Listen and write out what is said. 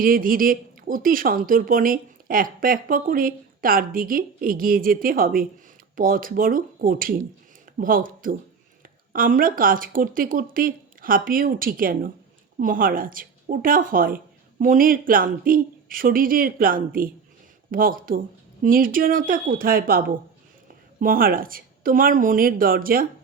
ধীরে ধীরে অতি সন্তর্পণে এক পা এক পা করে তার দিকে এগিয়ে যেতে হবে। পথ বড় কঠিন। ভক্ত, আমরা কাজ করতে করতে হাঁপিয়ে উঠি কেন? মহারাজ, ওটা হয় মনের ক্লান্তি, শরীরের ক্লান্তি। ভক্ত, নির্জনতা কোথায় পাব? মহারাজ, তোমার মনের দরজা।